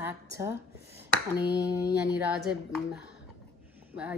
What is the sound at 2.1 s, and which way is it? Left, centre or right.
Speech, centre.